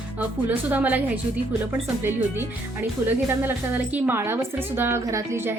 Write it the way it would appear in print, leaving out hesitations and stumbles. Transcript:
फुलंसुद्धा मला घ्यायची होती, फुलं पण संपलेली होती. आणि फुलं घेताना लक्षात आलं की माळा वस्त्रसुद्धा घरातली जी आहे.